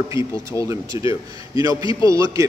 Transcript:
People told him to do. You know, people look at